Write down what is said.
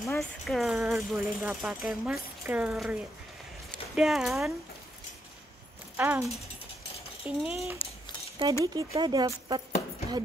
Masker, boleh nggak pakai masker. Dan ini tadi kita dapat.